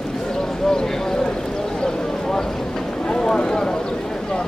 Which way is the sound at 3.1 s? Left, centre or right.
Left.